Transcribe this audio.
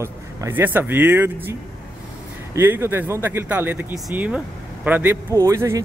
Mas essa verde. E aí o que acontece? Vamos dar aquele talento aqui em cima, pra depois a gente